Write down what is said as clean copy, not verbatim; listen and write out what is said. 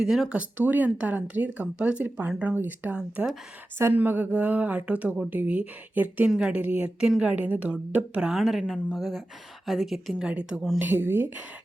ಇದೇನೋ ಕಸ್ತೂರಿ ಅಂತಾರಂತ್ರಿ, ಇದು ಕಂಪಲ್ಸರಿ ಪಾಂಡುರಂಗಗೆ ಇಷ್ಟ ಅಂತ. ಸಣ್ಣ ಮಗಗೆ ಆಟೋ ತೊಗೊಂಡೀವಿ. ಎತ್ತಿನ ಗಾಡಿ ರೀ, ಎತ್ತಿನ ಗಾಡಿ ಅಂದ್ರೆ ದೊಡ್ಡ ಪ್ರಾಣ ರೀ ನನ್ನ ಮಗಗೆ, ಅದಕ್ಕೆ ಎತ್ತಿನ ಗಾಡಿ ತೊಗೊಂಡೀವಿ.